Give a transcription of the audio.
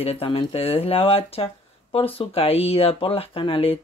Directamente desde la bacha, por su caída, por las canaletas.